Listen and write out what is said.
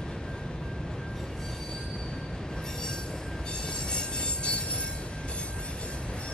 (no speech)